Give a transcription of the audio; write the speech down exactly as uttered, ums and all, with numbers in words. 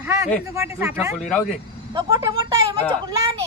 ए, हा, तुमचं गोटे सापडा. तू छकुली राहू दे. तो गोठे मोठा आहे, माझ्या लहान आहे.